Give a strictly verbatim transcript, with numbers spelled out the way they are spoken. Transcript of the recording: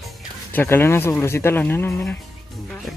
Sácale una su blusita a la nena, mira.